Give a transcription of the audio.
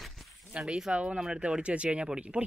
കണ്ടോ, ഈ ഭാഗവും നമ്മളെടുത്ത് ഒടിച്ച് വെച്ച് കഴിഞ്ഞാൽ പൊടിക്കും.